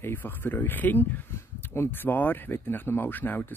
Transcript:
Einfach für euch Kinder. Und zwar möchte ich euch noch mal schnell das